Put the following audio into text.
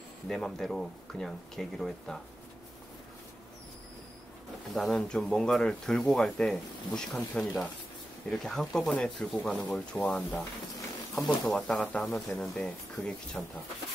내 맘대로 그냥 개기로 했다. 나는 좀 뭔가를 들고 갈 때 무식한 편이다. 이렇게 한꺼번에 들고 가는 걸 좋아한다. 한 번 더 왔다 갔다 하면 되는데 그게 귀찮다.